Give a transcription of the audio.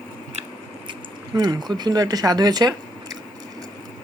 খুব সুন্দর একটা স্বাদ হয়েছে।